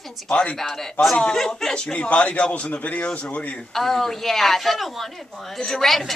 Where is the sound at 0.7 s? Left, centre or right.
Centre.